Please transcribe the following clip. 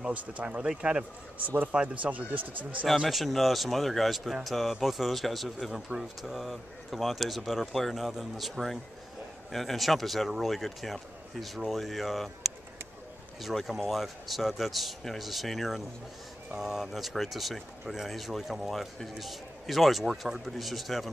Most of the time. Are they kind of solidified themselves or distanced themselves? Yeah, I mentioned some other guys, but both of those guys have improved. Kavonte's a better player now than in the spring, and Shump has had a really good camp. He's really come alive. So that's, you know, he's a senior, and that's great to see. But yeah, he's really come alive. He's always worked hard, but he's just having